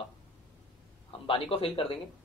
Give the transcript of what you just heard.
हम बानी को फेल कर देंगे।